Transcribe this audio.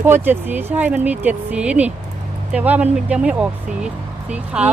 โพเจ็ดสีใช่มันมีเจ็ดสีนี่ แต่ว่ามันยังไม่ออกสีสีขาว